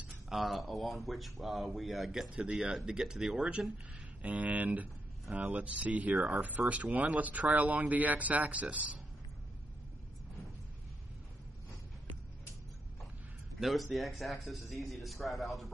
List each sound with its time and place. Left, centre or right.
0.3 s speech: centre; by 6.1 s right
6.6 s speech: centre
7.0 s speech: right
13.6 s a man's voice: centre